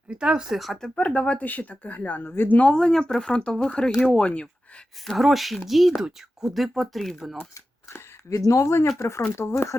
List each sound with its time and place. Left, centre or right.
0.1 s speech: centre
0.6 s speech: centre
0.9 s speech: centre
2.3 s speech: left
2.6 s speech: centre
5.0 s speech: centre
8.4 s speech: left
8.6 s speech: left